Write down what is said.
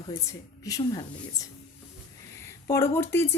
হয়েছে, ভীষণ ভালো লেগেছে। পরবর্তী যে